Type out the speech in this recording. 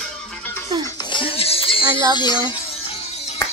I love you.